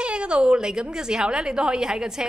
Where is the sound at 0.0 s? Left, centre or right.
Right.